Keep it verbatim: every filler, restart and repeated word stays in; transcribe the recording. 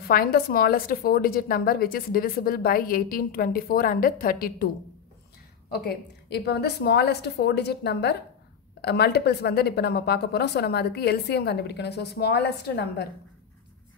Find the smallest four digit number which is divisible by eighteen, twenty four and thirty two. Okay, இப்போ வந்து smallest four digit number multiples வந்து இப்போ நம்ம பார்க்க போகிறோம். So நம்ம அதுக்கு எல்சிஎம் கண்டுபிடிக்கணும். So smallest number.